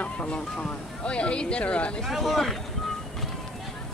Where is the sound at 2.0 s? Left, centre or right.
Centre.